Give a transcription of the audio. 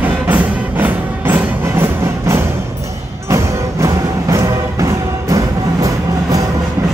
(no speech)